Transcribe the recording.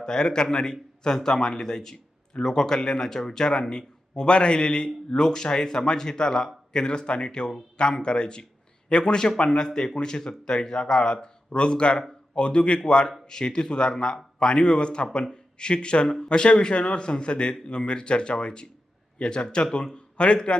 तयार करणारी संस्था मानली जायची. लोककल्याणाच्या विचारांनी उभा राहिलेली लोकशाही समाजहिताला केंद्रस्थानी ठेवून काम करायची. 1950 ते 1970च्या काळात रोजगार, औद्योगिक वाढ, शेती सुधारणा, पाणी व्यवस्थापन, शिक्षण अशा विषयांवर संसदेत गंभीर चर्चा व्हायची. या चर्चातून हरित क्रांती.